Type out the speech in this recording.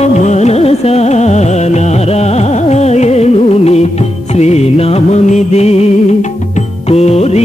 మనసా నారాయణుని శ్రీనామమిది. కోరి.